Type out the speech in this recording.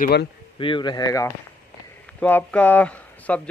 View रहेगा। तो आपका सब।